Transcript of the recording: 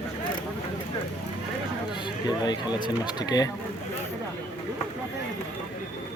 ভাই খেলাচ্ছেন মাছটিকে।